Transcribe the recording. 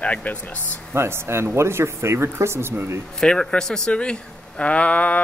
Ag business. Nice. And what is your favorite Christmas movie? Favorite Christmas movie?